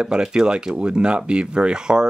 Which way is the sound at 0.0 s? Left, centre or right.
Centre.